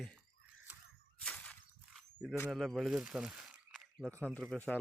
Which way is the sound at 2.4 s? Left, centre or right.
Centre.